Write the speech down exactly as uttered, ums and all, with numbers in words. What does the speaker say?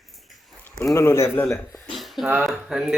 ఉండు, నువ్వు లేపలే. అండ్.